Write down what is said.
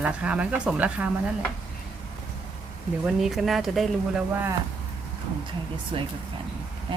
ราคามันก็สมราคามานั่นแหละ เดี๋ยววันนี้ก็น่าจะได้รู้แล้วว่า ของใครจะสวยกว่ากัน